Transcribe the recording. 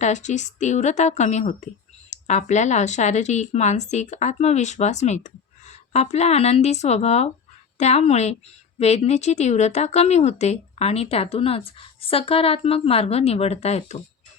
तीव्रता कमी होते. आपल्याला शारीरिक, मानसिक आत्मविश्वास मिळतो. आपला आनंदी स्वभाव, त्यामुळे वेदनेची तीव्रता कमी होते आणि त्यातूनच सकारात्मक मार्ग निवडता येतो.